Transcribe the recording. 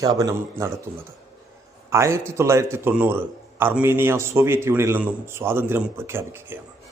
പ്രഖ്യാപനം നടത്തുന്നത്. 1990 Armenia Soviet യൂണിയനിൽ നിന്നും സ്വാതന്ത്ര്യം പ്രഖ്യാപിക്കുകയാണ്.